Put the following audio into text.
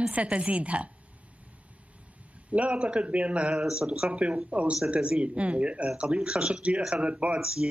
ستزيدها؟ لا أعتقد بأنها ستخفف أو ستزيد. يعني قضية خاشقجي أخذت بعد.